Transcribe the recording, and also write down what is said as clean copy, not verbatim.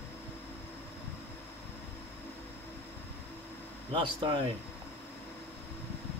Last time.